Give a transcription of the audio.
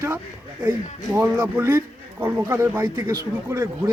এই মহল্লাপল্লীর কর্মকারের বাড়ি থেকে শুরু করে ঘুরে।